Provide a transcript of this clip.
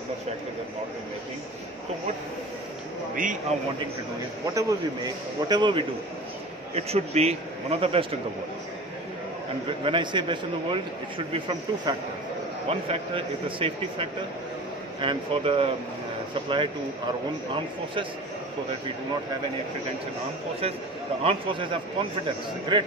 Factors have not been making. So what we are wanting to do is whatever we make, whatever we do, it should be one of the best in the world. And when I say best in the world, it should be from two factors. One factor is the safety factor, and for the supply to our own armed forces, so that we do not have any accidents in armed forces. The armed forces have confidence, great.